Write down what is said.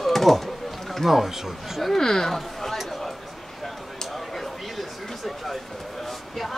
Oh, now I saw it.